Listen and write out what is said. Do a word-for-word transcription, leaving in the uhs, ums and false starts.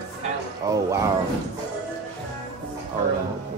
Oh, wow. Oh,